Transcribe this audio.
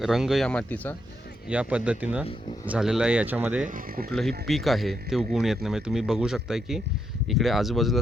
रंग या मातीचा या पद्धतीनं झालेला आहे. याच्यामध्ये कुठलंही पीक आहे ते उगवून येत नाही. म्हणजे तुम्ही बघू शकताय की इकडे आजूबाजूला.